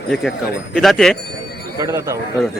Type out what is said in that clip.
151. किती जाते? कडदाता.